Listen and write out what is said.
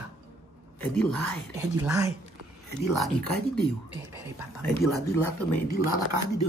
É de lá, é. É de lá, é? É de lá, de casa de Deus. É, peraí, papai. É de lá também, de lá da casa de Deus.